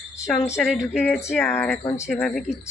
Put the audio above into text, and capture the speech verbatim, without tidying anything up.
সংসারে ঢুকে গেছি, আর এখন সেভাবে কিচ্ছু।